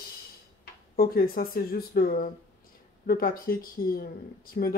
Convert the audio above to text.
Ok, ça c'est juste le papier qui me donne.